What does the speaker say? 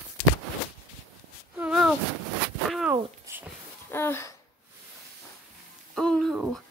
Oh no. Ouch. Oh no.